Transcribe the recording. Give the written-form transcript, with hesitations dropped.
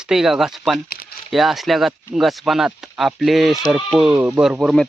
ते का गचपान, या असल्या गचपानात आपले सर्प भरपूर.